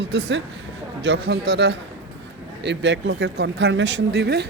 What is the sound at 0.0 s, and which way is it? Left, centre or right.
Speech, right.